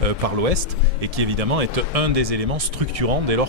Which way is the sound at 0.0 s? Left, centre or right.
Right.